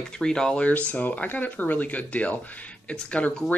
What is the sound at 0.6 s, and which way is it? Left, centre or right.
Speech, left.